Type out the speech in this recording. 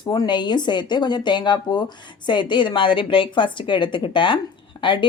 Spoon நெய்யும் சேர்த்து கொஞ்சம் தேங்காய் பூ சேர்த்து இது மாதிரி பிரேக்ஃபாஸ்ட்டுக்கு எடுத்துக்கிட்டேன். அடி.